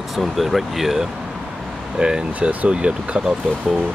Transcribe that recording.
On the right ear, and so you have to cut off the whole.